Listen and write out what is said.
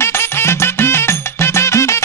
(no speech)